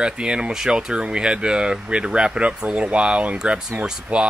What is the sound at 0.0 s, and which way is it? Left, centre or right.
Speech, centre.